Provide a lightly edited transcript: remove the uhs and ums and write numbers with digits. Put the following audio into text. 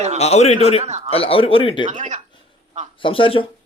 ഒരു മിനിറ്റ്, അല്ല, ഒരു മിനിറ്റ് സംസാരിച്ചോ.